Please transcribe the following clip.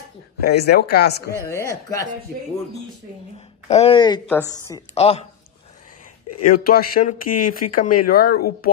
É, esse daí é o casco. É, casco de porco. Bicho aí, né? Eita, ó. Eu tô achando que fica melhor o pó.